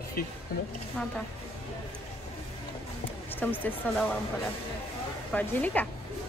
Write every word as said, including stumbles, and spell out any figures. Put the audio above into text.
Fica, entendeu? Ah, tá. Estamos testando a lâmpada. Pode ligar.